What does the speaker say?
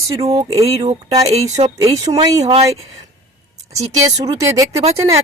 রোগ, এই রোগটা এই সময়ই হয় শীতের শুরুতে। দেখতে পাচ্ছেন।